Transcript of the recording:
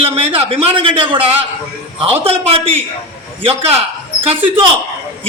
మీద అభిమానం కంటే కూడా అవతల పార్టీ యొక్క కసితో.